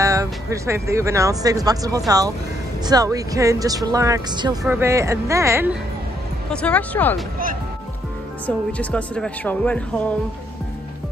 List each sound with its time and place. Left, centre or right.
0.0 s speech: centre
6.5 s speech: centre
8.5 s speech: centre